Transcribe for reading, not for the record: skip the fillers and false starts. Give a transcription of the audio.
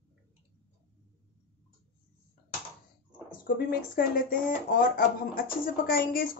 इसको भी मिक्स कर लेते हैं और अब हम अच्छे से पकाएंगे इसको।